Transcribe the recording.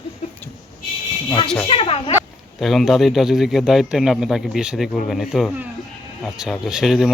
আচ্ছা, তো এখন দাদিটা যদি কেউ দায়িত্ব নেন, আপনি তাকে বিয়ে শাদী করবেন, এই তো? আচ্ছা, তো সে যদি